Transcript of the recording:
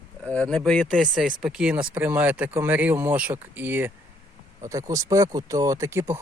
Не боїтеся і спокійно сприймаєте комарів, мошок і отаку спеку, то такі